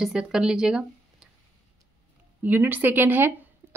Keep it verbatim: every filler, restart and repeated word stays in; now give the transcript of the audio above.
याद कर लीजिएगा। यूनिट सेकेंड है।